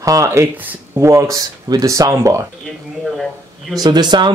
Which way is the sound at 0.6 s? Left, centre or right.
Right.